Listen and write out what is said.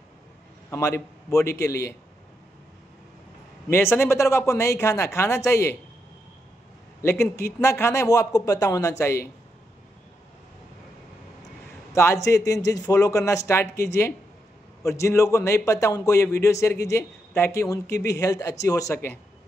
हमारी बॉडी के लिए। मैं ऐसा नहीं बता रहा हूँ आपको नहीं खाना, खाना चाहिए, लेकिन कितना खाना है वो आपको पता होना चाहिए। तो आज से ये तीन चीज़ फॉलो करना स्टार्ट कीजिए और जिन लोगों को नहीं पता उनको ये वीडियो शेयर कीजिए ताकि उनकी भी हेल्थ अच्छी हो सके।